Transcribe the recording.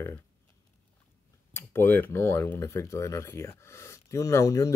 poder, ¿no? Algún efecto de energía. Tiene una unión de